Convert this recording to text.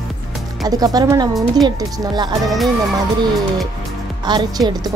அதுக்கப்புறமா நம்ம முந்திரி எடுத்து வச்சிருந்தோம்ல, அதை வந்து இந்த மாதிரி அரைச்சி எடுத்துக்கணும்.